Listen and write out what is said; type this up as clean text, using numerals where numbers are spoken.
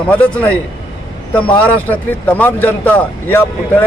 समाजच नाही तर महाराष्ट्रातली तमाम जनता या पुतळ्या.